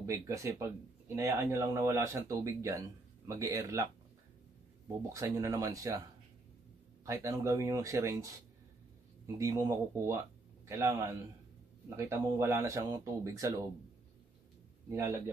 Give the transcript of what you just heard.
Tubig kasi pag inayaan nyo lang na wala siyang tubig dyan, mag-airlock. Bubuksan nyo na naman siya. Kahit anong gawin nyo syringe, hindi mo makukuha. Kailangan, nakita mong wala na siyang tubig sa loob, nilalagyan.